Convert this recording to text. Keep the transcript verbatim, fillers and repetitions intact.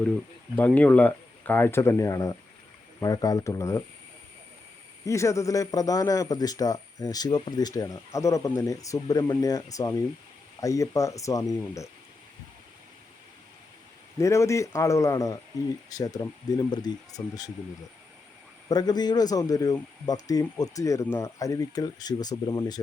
ഒരു ഭംഗിയുള്ള കാഴ്ച തന്നെയാണ് മഴക്കാലത്തുള്ളത്. ഈ ക്ഷേത്രത്തിലെ പ്രധാന പ്രതിഷ്ഠ ശിവപ്രതിഷ്ഠയാണ്. അതോടൊപ്പം തന്നെ സുബ്രഹ്മണ്യ സ്വാമിയും അയ്യപ്പ സ്വാമിയുമുണ്ട്. നിരവധി ആളുകളാണ് ഈ ക്ഷേത്രം ദിനംപ്രതി സന്ദർശിക്കുന്നത്. പ്രകൃതിയുടെ സൗന്ദര്യവും ഭക്തിയും ഒത്തുചേരുന്ന അരുവിക്കൽ ശിവസുബ്രഹ്മണ്യ ക്ഷേത്രം.